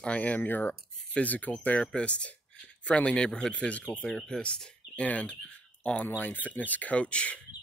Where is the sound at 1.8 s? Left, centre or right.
Left.